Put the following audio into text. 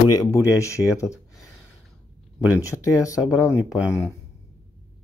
Бурящий этот. Блин, что-то я собрал, не пойму.